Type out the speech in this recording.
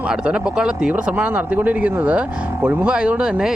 അടുത്തവനെ പൊക്കാനുള്ള തീവ്ര ശ്രമമാണ് നടത്തിക്കൊണ്ടിരിക്കുന്നത്. പൊഴിമുഖം ആയതുകൊണ്ട് തന്നെ.